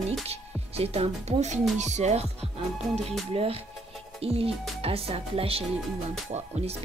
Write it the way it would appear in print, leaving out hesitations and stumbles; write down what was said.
C'est un bon finisseur, un bon dribbleur. Il a sa place chez les U23. On espère.